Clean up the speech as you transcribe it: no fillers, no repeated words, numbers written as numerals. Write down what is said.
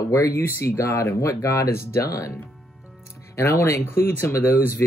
where you see God and what God has done. And I want to include some of those